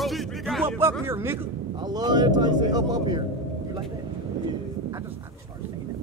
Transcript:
You up, up here, nigga. I love every time you say up, up here. You like that? Yeah. I just started saying that.